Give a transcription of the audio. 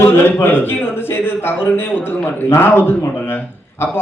வெளிப்பாடு. மிஸ்கின் வந்து செய்தது தவறுன்னே ஒத்துக்க மாட்டீங்க. நான் ஒத்துக்க மாட்டேங்க. அப்போ.